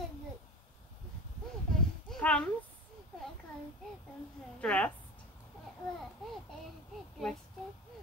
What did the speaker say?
Comes. Dressed. With.